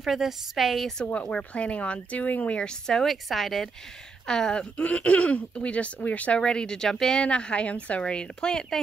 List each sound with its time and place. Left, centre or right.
0.0 s speech: centre
1.1 s speech: left
2.9 s speech: centre
4.3 s speech: centre; by 6.4 s left
6.4 s speech: left
7.2 s a woman's voice: left